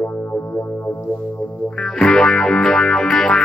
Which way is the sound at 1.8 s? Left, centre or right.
Centre.